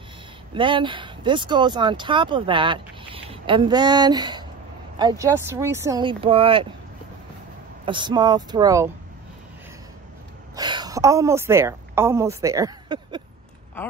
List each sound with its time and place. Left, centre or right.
0.6 s speech: centre
7.8 s speech: centre
10.5 s a woman's voice: centre